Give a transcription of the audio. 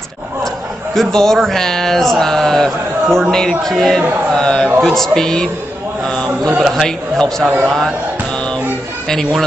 Good vaulter has a coordinated kid, good speed, a little bit of height helps out a lot. Any one of